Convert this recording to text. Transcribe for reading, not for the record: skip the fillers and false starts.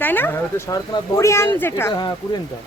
তাই না? হ্যাঁ, ওটা 3.5 হাত বহর। কোরিয়ান যেটা। হ্যাঁ, কোরিয়ানটা।